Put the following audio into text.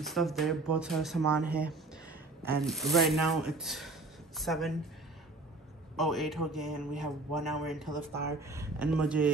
Stuff there, बहुत सारा सामान है। And right now it's 7:08 हो गए and we have 1 hour until iftar and मुझे।